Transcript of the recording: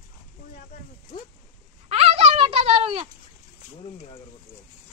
ওই agar agar বাটা ধরো মিয়া। ধরুন মিয়া, আগার বাটা।